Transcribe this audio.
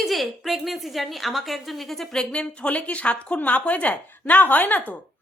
যে pregnancy journey, আমাকে একজন লিখেছে প্রেগনেন্ট হলে কি 7 খুন মাপ হয়ে যায়? না, হয় না তো।